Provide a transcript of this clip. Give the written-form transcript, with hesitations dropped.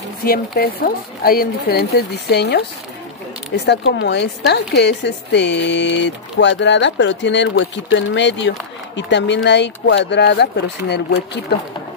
100 pesos, hay en diferentes diseños. Está como esta, que es cuadrada, pero tiene el huequito en medio. Y también hay cuadrada, pero sin el huequito.